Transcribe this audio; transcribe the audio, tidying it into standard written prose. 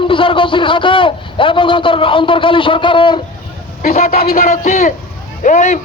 বিচার গোষ্ঠীর খাতে এবং অন্তর্কালীন সরকারের বিচার দাবি জানাচ্ছি। এই।